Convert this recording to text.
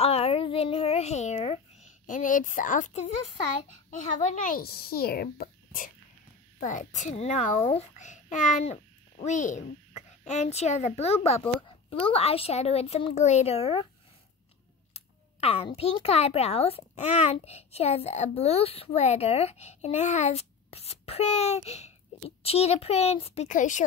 R's in her hair, and it's off to the side. I have one right here, but no. And she has a blue bubble, blue eyeshadow, and some glitter, and pink eyebrows, and she has a blue sweater, and it has cheetah prints because she